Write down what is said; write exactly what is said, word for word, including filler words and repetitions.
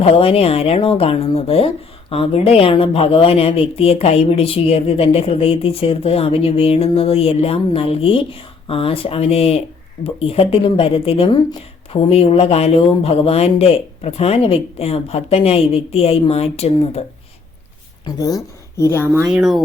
ഭഗവാനെ ആരാണോ കാണുന്നത് അവിടെയാണ് ഭഗവാൻ ആ വ്യക്തിയെ കൈപിടിച്ചുയർത്തി തന്റെ ഹൃദയത്തിൽ ചേർത്ത് അവന് വേണ്ടുന്നത് എല്ലാം നൽകി ആ അവനെ ഇഹത്തിലും പരത്തിലും ഭൂമിയുള്ള കാലവും ഭഗവാന്റെ പ്രധാന വ്യക്തി ഭക്തനായി വ്യക്തിയായി മാറ്റുന്നത്. അത് ഈ രാമായണവും.